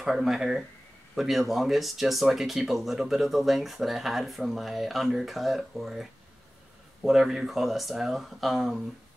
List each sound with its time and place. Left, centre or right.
0.0 s speech: centre